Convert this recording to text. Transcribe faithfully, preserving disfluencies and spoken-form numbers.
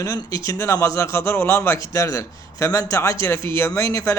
İkindi namazına kadar olan vakitlerdir. Femen teaccele fi yevmeyni.